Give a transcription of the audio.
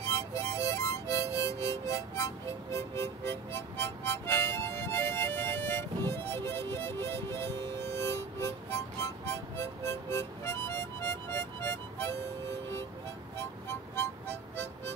(no speech)